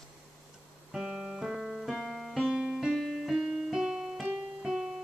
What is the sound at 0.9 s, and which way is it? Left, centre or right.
Music, centre.